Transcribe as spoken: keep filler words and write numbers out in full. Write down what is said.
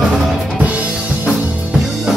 (no speech)